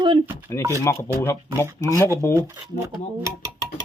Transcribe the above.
อันนี้คือมอกกระปูครับมกกระปู มกกระปู